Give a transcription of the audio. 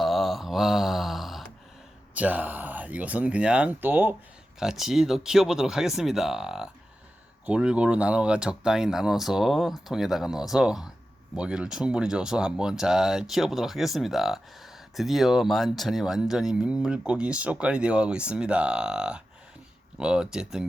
와, 자, 이것은 그냥 또 같이 또 키워보도록 하겠습니다. 골고루 나눠가 적당히 나눠서 통에다가 넣어서 먹이를 충분히 줘서 한번 잘 키워보도록 하겠습니다. 드디어 만천이 완전히 민물고기 수족관이 되어가고 있습니다. 어쨌든.